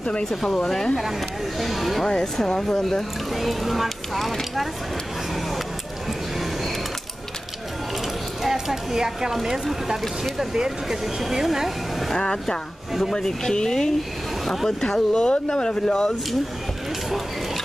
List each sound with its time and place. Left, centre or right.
0.2 s speech: centre
1.6 s speech: centre
2.0 s speech: centre
6.3 s music: centre
8.4 s speech: centre
12.2 s speech: centre
14.4 s speech: centre
14.8 s speech: left